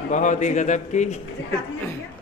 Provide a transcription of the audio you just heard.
बहुत ही गजब की।